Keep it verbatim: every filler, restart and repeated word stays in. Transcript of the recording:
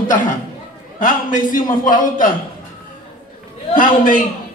Taha. Hau mei siu mafua uta. Hau mei.